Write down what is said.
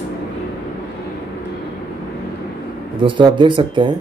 दोस्तों आप देख सकते हैं।